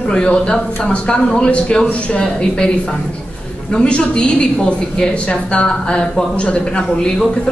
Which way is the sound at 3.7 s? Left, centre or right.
Centre.